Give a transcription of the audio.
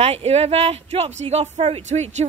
Right, whoever drops it, you got to throw it to each other.